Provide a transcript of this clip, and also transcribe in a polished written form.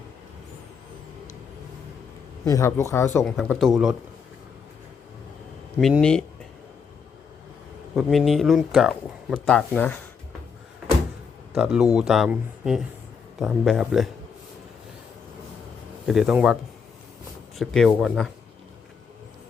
นี่ครับลูกค้าส่งแผงประตูรถ มินิ รถมินิรุ่นเก่ามาตัดนะ ตัดรูตามนี่ตามแบบเลย เดี๋ยวต้องวัด สเกลก่อนนะ